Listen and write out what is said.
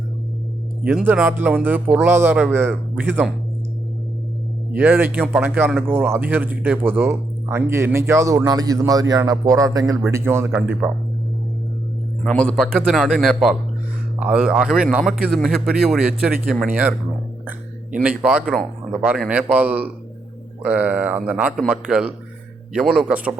எந்த நாட்டில் வந்து பொருளாதார விகிதம் ஏழைக்கும் பணக்காரனுக்கும் அதிகரிச்சுக்கிட்டே போதோ அங்கே என்றைக்காவது ஒரு நாளைக்கு இது மாதிரியான போராட்டங்கள் வெடிக்கும். அது கண்டிப்பாக. நமது பக்கத்து நாடு நேபாள். அது ஆகவே நமக்கு இது மிகப்பெரிய ஒரு எச்சரிக்கை மணியாக இருக்கணும். இன்றைக்கி பார்க்குறோம், அந்த பாருங்கள், நேபாள் அந்த நாட்டு மக்கள் எவ்வளோ கஷ்டப்படுறாங்க.